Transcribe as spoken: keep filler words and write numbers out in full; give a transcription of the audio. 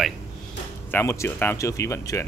Giá một triệu tám chưa phí vận chuyển.